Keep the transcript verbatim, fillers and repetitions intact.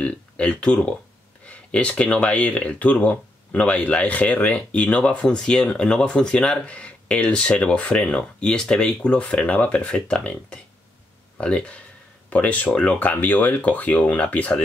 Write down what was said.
El turbo. Es que no va a ir el turbo, no va a ir la E G R y no va a, funcion-, no va a funcionar el servofreno, y este vehículo frenaba perfectamente, ¿vale? Por eso lo cambió él, cogió una pieza de